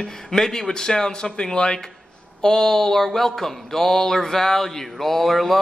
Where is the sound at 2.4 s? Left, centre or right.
Centre.